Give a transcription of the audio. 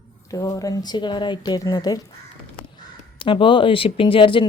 ഒരു ഓറഞ്ച് കളറായിട്ട് വരുന്നത്. അപ്പോൾ ഷിപ്പിംഗ് ചാർജ്.